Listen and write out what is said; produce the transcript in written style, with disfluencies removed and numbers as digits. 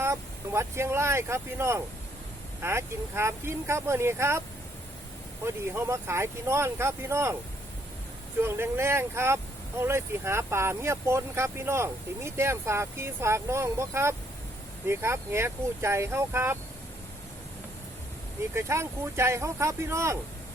บจังหวัดเชียงรายครับพี่น้อง หากินขามกินครับเมื่อนี้ครับ พอดีเขามาขายที่นอนครับพี่น้อง ช่วงแรงๆครับเขาเลยสิหาป่าเมียปนครับพี่น้องสิมีแต้มฝากพี่ฝากน้องบ่ครับ นี่ครับแหคู่ใจเฮาครับ นี่กระช่างคู่ใจเฮาครับพี่น้อง